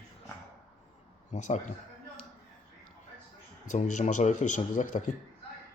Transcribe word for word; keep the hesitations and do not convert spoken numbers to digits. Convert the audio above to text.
Masakra. Co mówisz, że masz elektryczny wózek taki?